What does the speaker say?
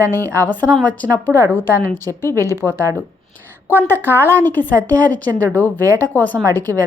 అవసరం వచ్చినప్పుడు అడుగుతానని చెప్పి వెళ్ళిపోతాడు. కొంతకాలానికి సత్యహరిశ్చంద్రుడు వేట కోసం అడికి.